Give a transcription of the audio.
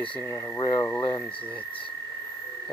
Using a real lens that's